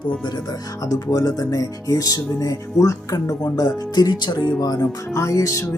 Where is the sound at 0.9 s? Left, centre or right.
Left.